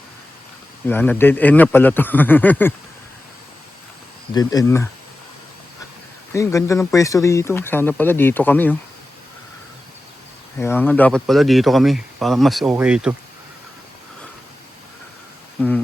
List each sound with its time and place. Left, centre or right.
0.9 s speech: centre
4.4 s speech: centre
6.3 s speech: centre
10.6 s speech: centre